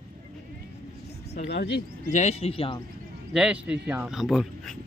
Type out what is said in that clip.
सरदार जी जय श्री श्याम, जय श्री श्याम। हाँ बोल।